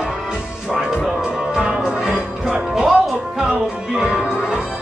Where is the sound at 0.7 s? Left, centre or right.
Centre.